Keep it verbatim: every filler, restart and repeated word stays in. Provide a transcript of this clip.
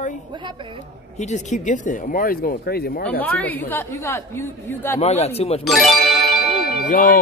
What happened? He just keep gifting. Amari's going crazy. Amari, got too much money. Amari, you got, you got, you, you got. Amari got too much money. Yo.